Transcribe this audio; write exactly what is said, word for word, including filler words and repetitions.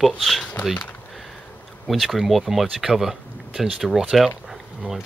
Spots, the windscreen wiper motor cover tends to rot out, and I